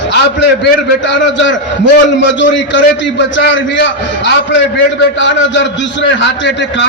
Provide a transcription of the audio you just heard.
आपणे बेट बेटान जर मोल मजूरी करेती बचार विय, आपणे बेट बेटान जर दुसरे हातेटे काम।